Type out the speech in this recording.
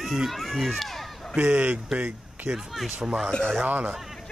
He's big, big kid. He's from Guyana.